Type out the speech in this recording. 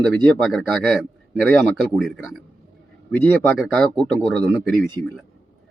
அந்த விஜயை பார்க்கறதுக்காக நிறையா மக்கள் கூடியிருக்கிறாங்க. விஜயை பார்க்கறதுக்காக கூட்டம் கூடுறது ஒன்றும் பெரிய விஷயம் இல்லை.